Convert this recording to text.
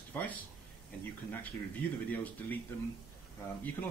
Device, and you can actually review the videos, delete them. You can